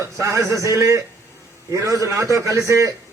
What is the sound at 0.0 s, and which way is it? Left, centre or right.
A man's voice, right.